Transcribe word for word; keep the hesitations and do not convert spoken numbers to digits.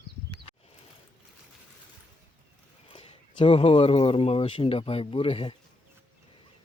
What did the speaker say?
જો હવાર હવારમાં વસિંડાભાઈ બુરે હે.